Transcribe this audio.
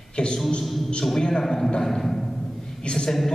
Jesús subió a la montaña y se sentó.